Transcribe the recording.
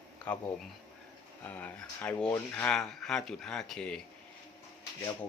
ครับผม high volt 5 5.5K เดี๋ยวผม